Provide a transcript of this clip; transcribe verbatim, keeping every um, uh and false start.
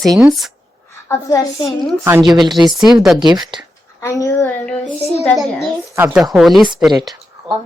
Sins of your sins and you will receive the gift and you will receive the gift of the Holy Spirit. Of.